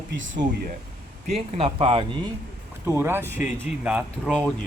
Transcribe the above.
Opisuje. Piękna pani, która siedzi na tronie.